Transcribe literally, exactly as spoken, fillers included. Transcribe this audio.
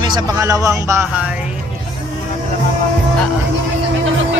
Sa pangalawang bahay. Ah, ah.